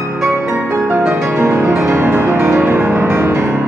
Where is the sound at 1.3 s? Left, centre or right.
Right.